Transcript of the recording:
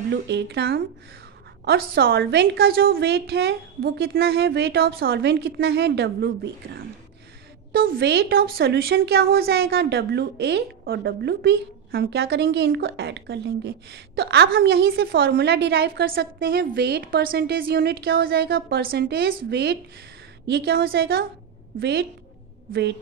WA ग्राम, और solvent का जो वेट है वो कितना है, weight of solvent कितना है, WB ग्राम। तो weight of solution क्या हो जाएगा, WA और WB। हम क्या करेंगे, इनको ऐड कर लेंगे। तो अब हम यहीं से फॉर्मूला डिराइव कर सकते हैं। Weight percentage unit क्या हो जाएगा, परसेंटेज वेट, ये क्या हो जाएगा, वेट वेट।